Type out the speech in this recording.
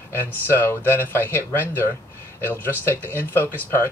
And so then if I hit render, it'll just take the in focus part.